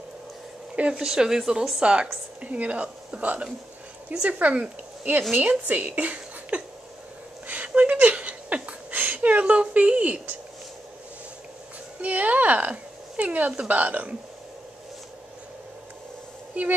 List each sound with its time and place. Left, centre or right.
0.7 s a woman's voice: right
1.0 s speech: centre
1.8 s a woman's voice: right
7.4 s a sound: right
12.0 s a woman's voice: right